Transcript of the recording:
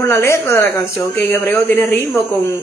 La letra de la canción, que en hebreo tiene ritmo con